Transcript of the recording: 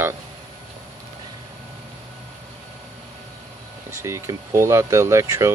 So you can pull out the electrode.